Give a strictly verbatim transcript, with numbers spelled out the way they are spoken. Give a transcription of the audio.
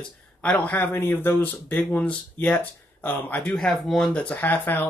I don't have any of those big ones yet. Um, I do have one that's a half ounce.